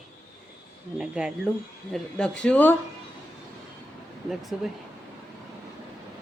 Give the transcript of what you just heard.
અને ગાડલું. દક્ષુ, દક્ષુભાઈ.